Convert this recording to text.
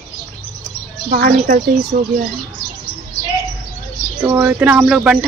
बाहर निकलते ही सो गया है। तो इतना हम लोग बन।